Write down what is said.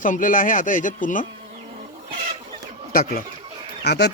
संपलेला आहे. आता याच्यात पूर्ण टाकलं. आता.